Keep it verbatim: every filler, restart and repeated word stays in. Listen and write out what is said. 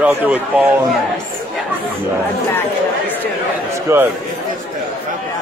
Out there with Paul and Yes, yes. Yeah. I'm back. He's doing good. It's good.